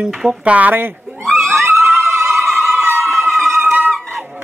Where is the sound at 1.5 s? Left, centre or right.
Right.